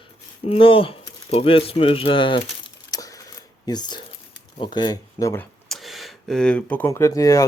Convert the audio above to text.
No, powiedzmy, że jest ok, dobra. Po konkretnie.